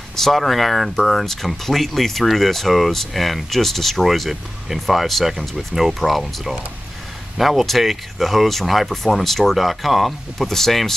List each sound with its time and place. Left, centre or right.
0.1 s speech: centre